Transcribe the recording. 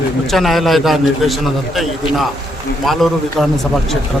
ಉಚ್ಚ ನ್ಯಾಯಾಲಯದ ನಿರ್ದೇಶನದಂತೆ ಈ ದಿನ ಮಾಲೂರು ವಿಧಾನಸಭಾ ಕ್ಷೇತ್ರದ.